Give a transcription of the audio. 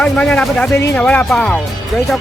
મજાના આપણે દાબેલી ને વડાપાવ જોઈ શકો.